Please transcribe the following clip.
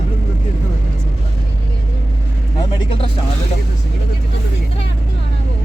അത് medical trust ആണല്ലോ. ഇത്ര അടുത്ത് കാണാവോ?